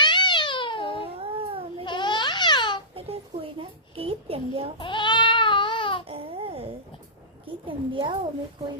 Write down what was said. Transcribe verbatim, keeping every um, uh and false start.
เออไม่ได้ ไม่ได้คุยนะกรี๊ดอย่างเดียว เออ กรี๊ดอย่างเดียวไม่คุย